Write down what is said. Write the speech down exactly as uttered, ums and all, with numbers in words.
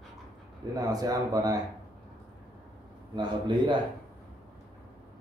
Đứa nào sẽ ăn quả này là hợp lý đây.